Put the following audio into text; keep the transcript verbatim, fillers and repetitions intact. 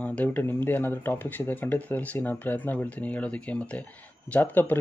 ದಯವಿಟ್ಟು ನಿಮ್ಮದೇ ಏನಾದರೂ ಟಾಪಿಕ್ಸ್ ಇದೆ ಖಂಡಿತ ತಿಳಿಸಿ, ನಾನು ಪ್ರಯತ್ನ ಬೀಳ್ತೀನಿ ಹೇಳೋದಕ್ಕೆ. ಮತ್ತು ಜಾತಕ ಪರಿ.